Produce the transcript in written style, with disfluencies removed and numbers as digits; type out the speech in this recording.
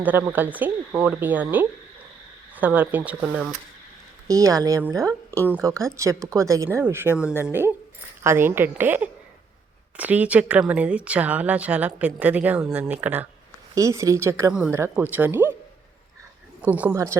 అందరము కలిసి ఓడి బియ్యాన్ని సమర్పించుకున్నాము. ఈ ఆలయంలో ఇంకొక చెప్పుకోదగిన విషయం ఉందండి. అదేంటంటే శ్రీచక్రం అనేది చాలా చాలా పెద్దదిగా ఉందండి ఇక్కడ. ఈ శ్రీచక్రం ముందర కూర్చొని కుంకుమార్చన.